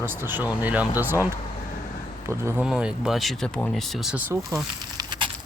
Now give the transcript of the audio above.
Розташований лямбда-зонд. По двигуну, як бачите, повністю все сухо.